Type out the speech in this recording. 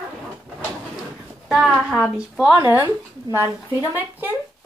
Da habe ich vorne mein Federmäppchen.